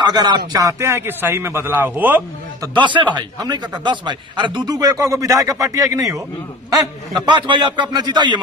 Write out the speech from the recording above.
अगर आप चाहते हैं कि सही में बदलाव हो तो 10 भाई, हम नहीं कहते 10 भाई, अरे दू दू को एक गो विधायक का पार्टी है कि नहीं हो, है? तो 5 भाई आपका अपना जीताइए।